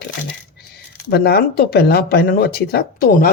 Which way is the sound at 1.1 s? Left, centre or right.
Left.